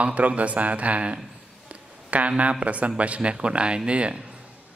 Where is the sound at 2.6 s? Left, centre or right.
Right.